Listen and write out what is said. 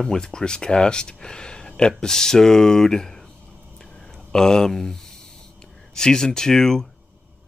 With Chris Cast, episode, season 2,